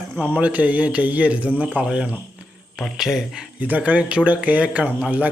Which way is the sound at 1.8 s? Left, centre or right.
Centre.